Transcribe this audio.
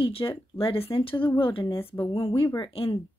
Egypt, led us into the wilderness, but when we were in